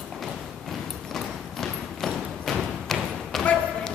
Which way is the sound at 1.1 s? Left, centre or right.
Centre.